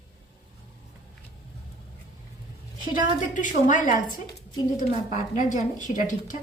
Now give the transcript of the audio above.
সেটা হয়তো একটু সময় লাগছে, কিন্তু তোমার পার্টনার জানে সেটা ঠিকঠাক।